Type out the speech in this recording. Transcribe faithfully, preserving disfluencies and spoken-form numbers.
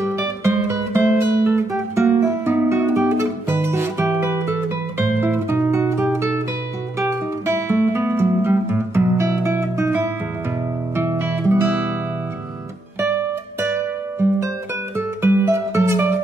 (no speech)